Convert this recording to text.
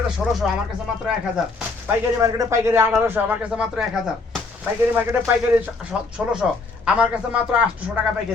1600, আমার কাছে মাত্র 1000। পাইকারি মার্কেটে পাইকারি 1800, আমার কাছে মাত্র 1000। পাইকারি মার্কেটে পাইকারি 1600, আমার কাছে মাত্র 800 টাকা পাইকারি।